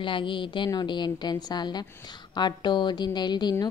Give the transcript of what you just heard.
ಆಗಿ ಇದೆ ನೋಡಿ ಎಂಟ್ರೆನ್ಸ್. ಅಲ್ಲೇ ಆಟೋದಿಂದ ಇಳಿದು ಇನ್ನೂ.